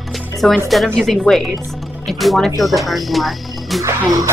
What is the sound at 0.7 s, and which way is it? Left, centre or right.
Speech, centre.